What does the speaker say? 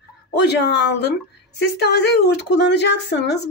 Ocağa aldım. Siz taze yoğurt kullanacaksanız